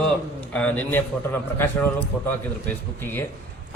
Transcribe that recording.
ನಿನ್ನೆ ಫೋಟೋ ನಮ್ಮ ಪ್ರಕಾಶ್ ಅವರು ಫೋಟೋ ಹಾಕಿದ್ರು ಫೇಸ್ಬುಕ್ಕಿಗೆ.